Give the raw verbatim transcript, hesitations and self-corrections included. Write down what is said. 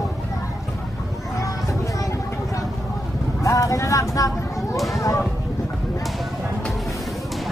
Nak, akin na, nak, nak.